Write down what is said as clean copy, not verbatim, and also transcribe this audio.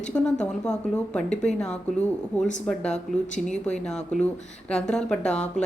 తెచ్చుకున్న తమలపాకులో పండిపోయిన ఆకులు, హోల్స్ పడ్డ ఆకులు, చినిగిపోయిన ఆకులు, రంధ్రాలు పడ్డ ఆకులు.